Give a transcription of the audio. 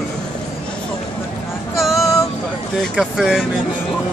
בתי קפה ממול.